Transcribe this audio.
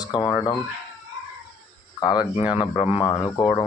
అనడం, కాలజ్ఞాన బ్రహ్మ అనుకోవడం.